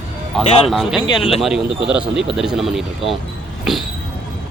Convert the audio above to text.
அதனால் நாங்கள் இந்த மாதிரி வந்து குதிரை சந்தை இப்போ தரிசனம் பண்ணிகிட்டு இருக்கோம்.